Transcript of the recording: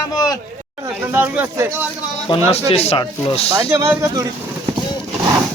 50 ते 60 प्लस.